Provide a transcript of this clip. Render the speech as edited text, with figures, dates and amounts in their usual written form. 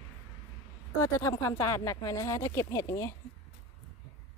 ก็จะทำความสะอาดหนักหน่อยนะคะ ถ้าเก็บเห็ดอย่างเงี้ย